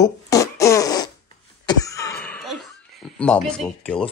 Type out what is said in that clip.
Mama's gonna kill us.